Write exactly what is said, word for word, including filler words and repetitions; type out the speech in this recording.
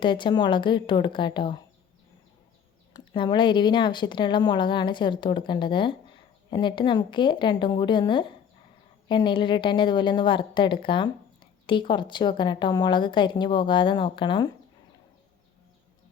വെച്ച മുളക് ഇട്ട് കൊടുക്കാം കേട്ടോ. നമ്മൾ എരിവിന് ആവശ്യത്തിനുള്ള മുളകാണ് ചേർത്ത് കൊടുക്കേണ്ടത്. എന്നിട്ട് നമുക്ക് രണ്ടും കൂടി ഒന്ന് എണ്ണയിലിട്ടിട്ട് തന്നെ ഇതുപോലെ ഒന്ന് വറുത്തെടുക്കാം. തീ കുറച്ച് വെക്കണം കേട്ടോ, മുളക് കരിഞ്ഞു പോകാതെ നോക്കണം.